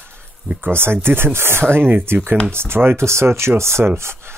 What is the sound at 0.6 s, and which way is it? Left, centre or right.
Speech, right.